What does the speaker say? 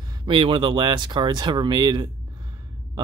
Maybe one of the last cards ever made.